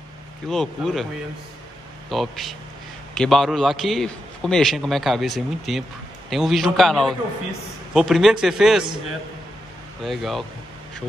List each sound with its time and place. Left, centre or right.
0.5 s a man's voice: centre
2.0 s a man's voice: centre
10.0 s a man's voice: centre